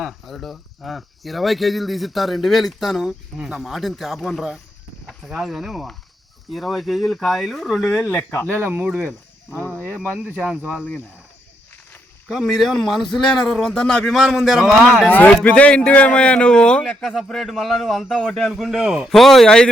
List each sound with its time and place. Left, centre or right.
0.0 s speech: centre
7.9 s speech: left
8.4 s speech: right
9.6 s speech: centre
10.1 s speech: centre
12.3 s speech: centre
15.0 s a man's voice: centre
18.8 s speech: centre
19.0 s speech: centre